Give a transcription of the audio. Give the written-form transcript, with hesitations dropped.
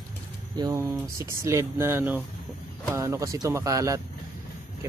Yung 6 LED na ano kasi ito makalat. Kaya